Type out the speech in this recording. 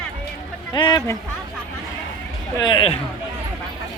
แป๊บนึง